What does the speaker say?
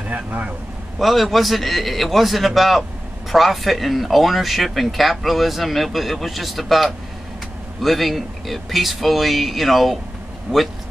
Manhattan Island. Well, it wasn't about profit and ownership and capitalism. It was just about living peacefully, you know, with